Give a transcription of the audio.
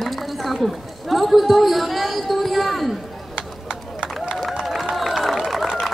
Mi-amintesc acum. Locul 2, Ionel Dorian.